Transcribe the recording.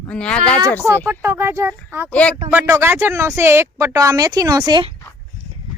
અને આ ગાજર છે. આખો પટ્ટો ગાજર, આખો. એક પટ્ટો ગાજરનો છે, એક પટ્ટો આ મેથીનો છે.